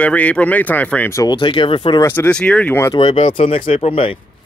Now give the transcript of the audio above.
Every April, May time frame. So we'll take care of it for the rest of this year. You won't have to worry about it until next April, May.